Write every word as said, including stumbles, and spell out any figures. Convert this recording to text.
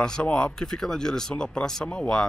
Praça Mauá, porque fica na direção da Praça Mauá.